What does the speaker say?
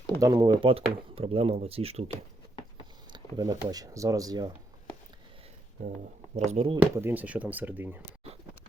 У даному випадку проблема в цій штуці. Вимикач. Зараз я розберу і подивимося, що там всередині.